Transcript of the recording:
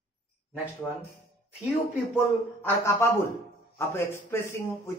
Next one, few people are capable of expressing with